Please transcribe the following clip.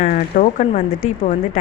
Token வந்துட்டு இப்போ வந்து.